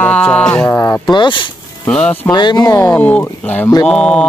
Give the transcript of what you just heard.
Jawa plus Plus madu, lemon. Lemon.